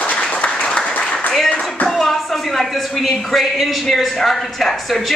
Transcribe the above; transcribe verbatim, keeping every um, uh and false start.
And to pull off something like this, we need great engineers and architects. So